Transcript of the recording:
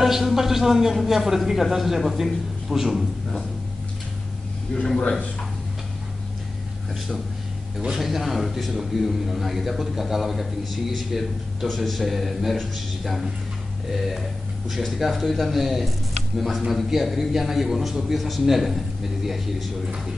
Εν πάση θα ήταν μια διαφορετική κατάσταση από αυτήν που ζούμε. Κύριος Καμπουράκης. Ευχαριστώ. Εγώ θα ήθελα να ρωτήσω τον κύριο Μυλωνά, γιατί από ό,τι κατάλαβα και από την εισήγηση και τόσες μέρες που συζητάμε, ουσιαστικά αυτό ήταν με μαθηματική ακρίβεια ένα γεγονός το οποίο θα συνέβαινε με τη διαχείριση όλη αυτή.